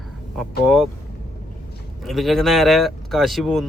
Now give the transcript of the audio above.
അപ്പോൾ ഇത് കഴിഞ്ഞ് നേരെ കാശി പോകുന്നു.